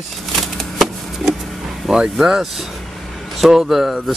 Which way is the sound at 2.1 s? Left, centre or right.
Centre.